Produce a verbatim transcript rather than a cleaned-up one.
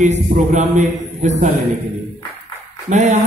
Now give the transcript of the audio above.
इस प्रोग्राम में हिस्सा लेने के लिए। मैं यहाँ।